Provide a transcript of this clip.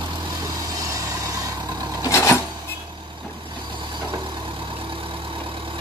(no speech)